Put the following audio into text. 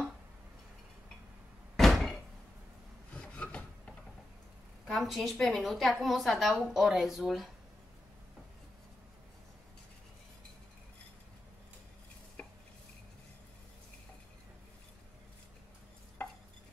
Cam 15 minute, acum o să adaug orezul.